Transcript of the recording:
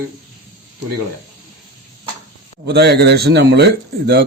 തൊലി കളയാം. അപ്പോൾ ഇതാ ഏകദേശം നമ്മൾ ഇതാ.